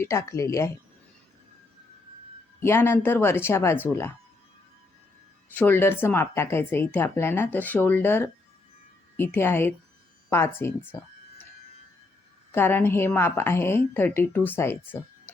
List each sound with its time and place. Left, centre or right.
0.0 s speech: centre
2.6 s speech: centre
5.5 s speech: centre
12.5 s speech: centre